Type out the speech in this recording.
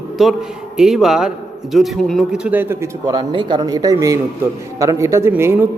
উত্তর। এইবার যদি অন্য কিছু দেয় তো কিছু করার নেই, কারণ এটাই মেইন উত্তর। কারণ এটা যে মেইন।